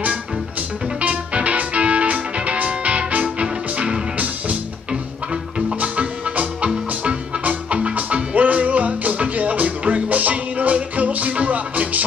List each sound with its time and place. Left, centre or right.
1.0 s music: right
5.8 s music: right